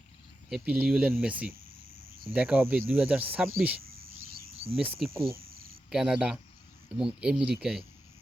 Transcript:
Happy Lionel Messi. দেখা হবে 2026 Mexico, Canada এবং আমেরিকায়।